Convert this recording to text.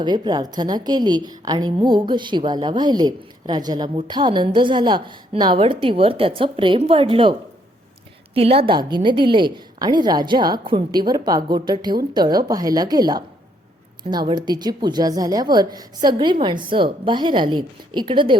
प्रार्थना केली आणि मूग शिवाला वाहिले. राजाला मोठा आनंद झाला. नावडतीवर त्याचं प्रेम वाढलं. तिला दागिने दिले आणि राजा खुंटीवर पागोटं ठेवून तळं पाहायला गेला. नावडतीची पूजा झाल्यावर सगळी माणसं बाहेर आली. इकडं.